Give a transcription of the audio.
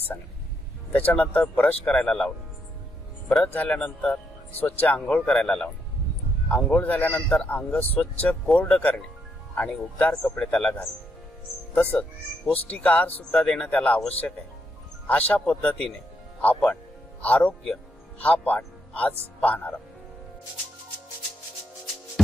सांगणे. त्याच्यानंतर ब्रश करायला लावणे. ब्रश झाल्यानंतर स्वच्छ आंघोळ करायला लावणे. आंघोळ झाल्यानंतर अंग स्वच्छ कोरडं करणे आणि उबदार कपडे त्याला घालणे. तसंच पौष्टिक आहार सुद्धा देणं त्याला आवश्यक आहे. अशा पद्धतीने आपण आरोग्य हा पाठ आज पाहणार आहोत.